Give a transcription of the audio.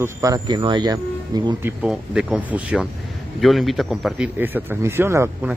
Para que no haya ningún tipo de confusión. Yo le invito a compartir esta transmisión. La vacuna.